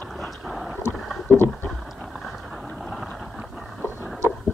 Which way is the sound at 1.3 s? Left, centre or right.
Left.